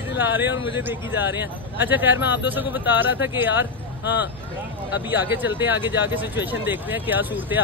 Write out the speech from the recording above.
चला रहे हैं और मुझे देखी जा रहे हैं। अच्छा खैर, मैं आप दोस्तों को बता रहा था कि यार हाँ, अभी आगे चलते हैं, आगे जाके सिचुएशन देखते हैं क्या सूरत।